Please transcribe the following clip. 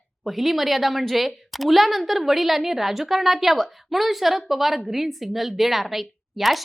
पहिली मर्यादा म्हणजे मुलानंतर वडिलांनी राजकारणात यावं म्हणून शरद पवार ग्रीन सिग्नल देणार नाहीत. या.